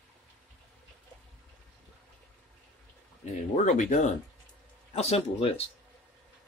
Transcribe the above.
And we're going to be done. How simple is this?